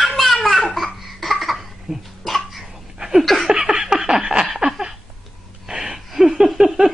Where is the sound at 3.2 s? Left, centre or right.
Centre.